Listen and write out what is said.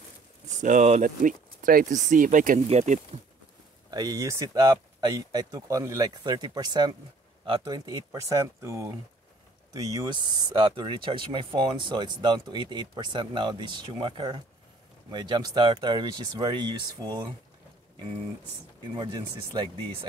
So let me try to see if I can get it. I used it up. I took only like 30%, 28% to use, to recharge my phone. So it's down to 88% now, this Schumacher, my jump starter, which is very useful in emergencies like this.